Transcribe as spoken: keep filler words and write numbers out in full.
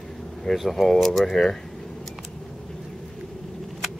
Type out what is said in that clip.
Here's a hole over here.